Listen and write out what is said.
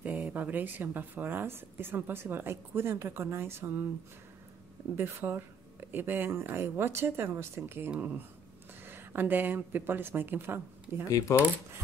The vibration, but for us it's impossible. I couldn't recognize them before. Even I watched it and I was thinking, and then people is making fun. Yeah. People?